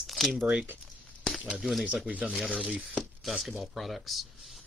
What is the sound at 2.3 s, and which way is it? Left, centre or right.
Speech, centre.